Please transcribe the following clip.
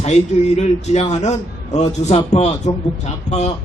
자유주의를 지향하는 주사파, 종북 좌파.